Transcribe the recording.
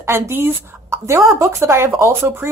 And there are books that I have also